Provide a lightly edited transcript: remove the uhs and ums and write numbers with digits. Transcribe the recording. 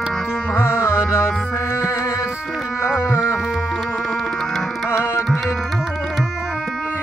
तुम्हारा फैसला हो, आगे जो।